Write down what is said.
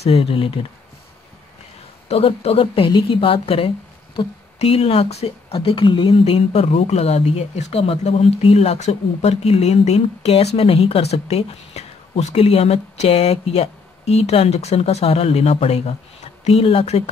से रिलेटेड। तो अगर पहली की बात करें तो 3 लाख से अधिक लेन देन पर रोक लगा दी है। इसका मतलब हम 3 लाख से ऊपर की लेन देन कैश में नहीं कर सकते, उसके लिए हमें चेक या ई ट्रांजैक्शन का सहारा लेना पड़ेगा। 3 लाख से।